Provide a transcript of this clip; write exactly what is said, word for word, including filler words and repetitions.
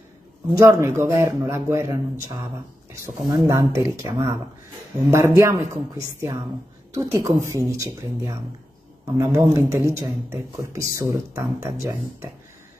Un giorno il governo la guerra annunciava e il suo comandante richiamava. Bombardiamo e conquistiamo, tutti i confini ci prendiamo. Ma una bomba intelligente colpì solo tanta gente.